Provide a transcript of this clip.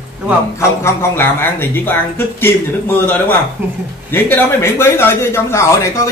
Đúng không? Không làm ăn thì chỉ có ăn cứt chim và nước mưa thôi, đúng không? Những cái đó mới miễn phí thôi, chứ trong xã hội này có.